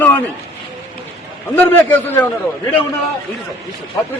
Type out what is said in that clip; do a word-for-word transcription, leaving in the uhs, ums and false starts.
అని అందరి మీద కేసులు చేయమన్నాడు. వీడే ఉన్నాడా? పత్రిక.